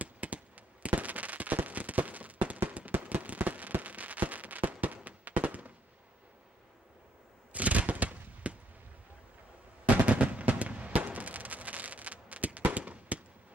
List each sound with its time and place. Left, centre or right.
0.0 s fireworks: right
7.5 s machine gun: right
10.0 s fireworks: right